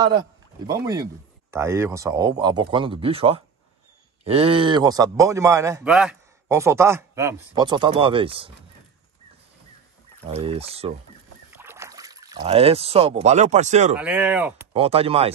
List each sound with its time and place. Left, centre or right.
0.0 s a man's voice: centre
10.2 s a man's voice: centre
13.9 s speech: centre
14.7 s a man's voice: centre